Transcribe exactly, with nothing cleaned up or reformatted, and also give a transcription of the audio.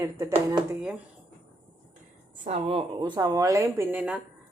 എടുത്തിട്ട് അതിനകത്തേക്ക് സവോ സവോളയും പിന്നെ എന്നാ.